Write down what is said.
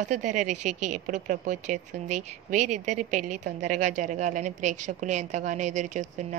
వసుధర రిషికి ఎప్పుడు ప్రపోజ్ చేస్తుంది? వీరిద్దరి పెళ్లి తొందరగా జరగాలని ప్రేక్షకులు ఎంతగానో ఎదురుచూస్తున్నారు.